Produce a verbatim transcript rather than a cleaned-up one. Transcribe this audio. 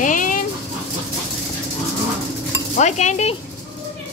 Hoy, Candy.